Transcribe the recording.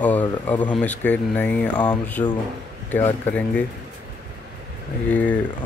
और अब हम इसके नई आर्म्स तैयार करेंगे। ये।